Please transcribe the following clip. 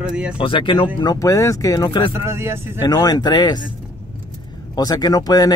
O sea que no puedes, que no crees. 4 días sí se No, en 3. O sea que no pueden.